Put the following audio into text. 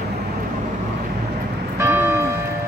(no speech)